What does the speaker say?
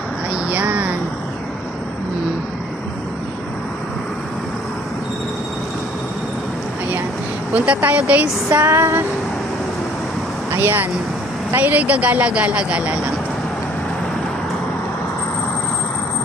Ayan. Ayan. Punta tayo guys sa, ayan. Tayo ay gagala-gala-gala lang.